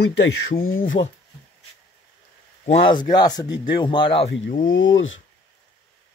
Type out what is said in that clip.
Muita chuva, com as graças de Deus maravilhoso.